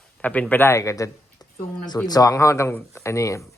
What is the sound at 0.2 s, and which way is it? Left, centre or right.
Speech, centre.